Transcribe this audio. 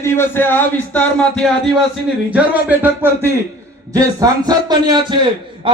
દિવસે આ વિસ્તારમાંથી આદિવાસીની રિઝર્વ બેઠક પરથી જે સાંસદ બન્યા છે.